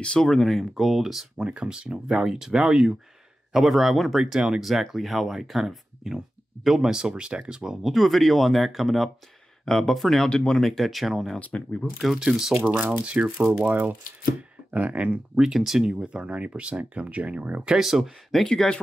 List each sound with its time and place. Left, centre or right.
0.0 s speech: centre
1.4 s speech: centre
3.5 s speech: centre
7.8 s speech: centre
10.3 s speech: centre
10.6 s speech: centre
11.3 s speech: left
12.0 s speech: centre
13.0 s speech: right
13.7 s speech: right
15.3 s speech: centre; by 17.6 s right
17.6 s speech: centre
18.4 s speech: centre